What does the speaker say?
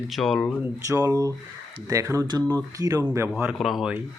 জল জল দেখানোর জন্য কী রং ব্যবহার করা হয়?